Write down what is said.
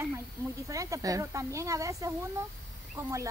Es muy diferente, pero también a veces uno, como